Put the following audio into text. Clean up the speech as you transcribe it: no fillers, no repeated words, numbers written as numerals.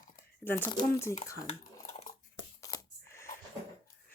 일단 첫 번째 칸.